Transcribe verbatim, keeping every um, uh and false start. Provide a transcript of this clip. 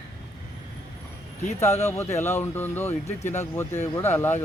Tea తాగకపోతే ఎలా ఉంటుందో ఇడ్లీ తినకపోతే కూడా అలాగే.